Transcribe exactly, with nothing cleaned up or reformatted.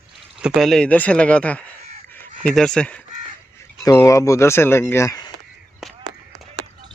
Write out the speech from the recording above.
तो पहले इधर से लगा था, इधर से, तो अब उधर से लग गया।